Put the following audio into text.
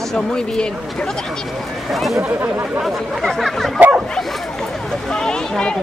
Eso, muy bien.